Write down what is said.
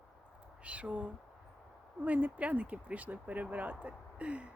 Що ми не пряники прийшли перебирати.